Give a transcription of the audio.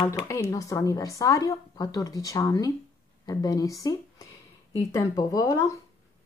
L'altro è il nostro anniversario, 14 anni, ebbene sì, il tempo vola.